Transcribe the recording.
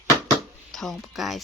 ทองประกาย